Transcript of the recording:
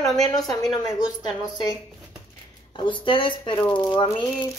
Lo menos a mí no me gusta, no sé a ustedes, pero a mí.